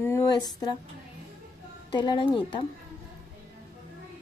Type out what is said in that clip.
Nuestra telarañita.